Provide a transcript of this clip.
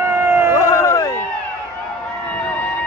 Woi.